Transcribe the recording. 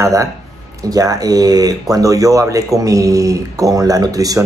Ya, cuando yo hablé con la nutricionista,